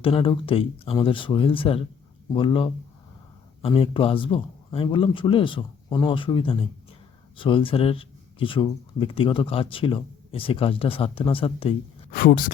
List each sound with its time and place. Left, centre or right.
0.0 s speech: left
12.1 s speech: left